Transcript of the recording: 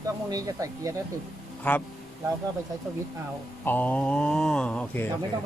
เครื่องพวกนี้จะใส่เกียร์ได้ติด ครับ เราก็ไปใช้สวิตช์เอา อ๋อ โอเค เราไม่ต้อง